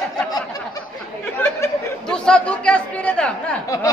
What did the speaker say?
202 के स्पीड एकदम ना।